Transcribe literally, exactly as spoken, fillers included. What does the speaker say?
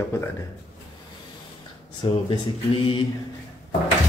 Apa tak ada. So basically.